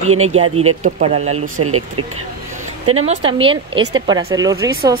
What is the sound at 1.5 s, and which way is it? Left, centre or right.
Speech, right.